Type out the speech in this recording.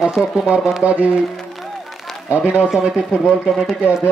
अशोक कुमार बंदा जी, अभिनव समिति football committee के अध्यक्ष।